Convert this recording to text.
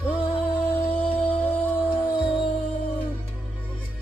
Oh.